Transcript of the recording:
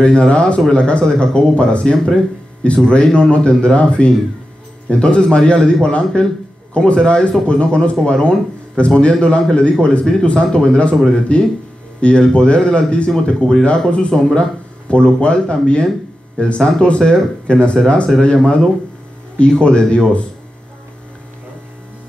Reinará sobre la casa de Jacobo para siempre, y su reino no tendrá fin. Entonces María le dijo al ángel: ¿Cómo será esto? Pues no conozco varón. Respondiendo el ángel le dijo: El Espíritu Santo vendrá sobre de ti, y el poder del Altísimo te cubrirá con su sombra, por lo cual también el santo ser que nacerá será llamado Hijo de Dios.